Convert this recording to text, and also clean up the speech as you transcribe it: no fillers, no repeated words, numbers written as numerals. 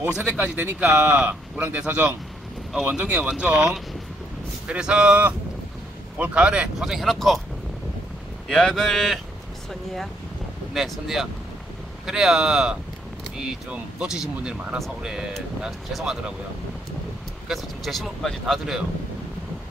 5세대까지 되니까 우랑대서종 원종이에요, 원종. 그래서 올 가을에 포장해놓고 예약을 선예약. 네, 선예약. 그래야 이 좀 놓치신 분들이 많아서 올해 나 좀 죄송하더라고요. 그래서 지금 제 신문까지 다 드려요.